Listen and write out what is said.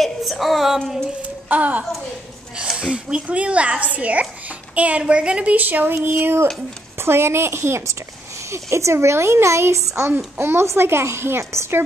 It's Weekly Laughs here, and we're going to be showing you Planet Hamster. It's a really nice, almost like a hamster.